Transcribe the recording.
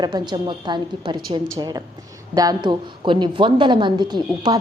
ప్రపంచం మొత్తానికి పరిచయం చేయడం. దాంతో కొన్ని వందల మందికి ఉపాధి.